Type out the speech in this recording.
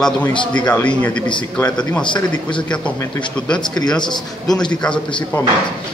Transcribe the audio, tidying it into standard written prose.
Ladrões de galinha, de bicicleta, de uma série de coisas que atormentam estudantes, crianças, donas de casa principalmente.